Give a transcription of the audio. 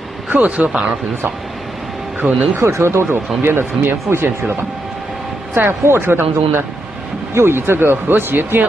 客车反而很少，可能客车都走旁边的成绵复线去了吧。在货车当中呢，又以这个和谐滇。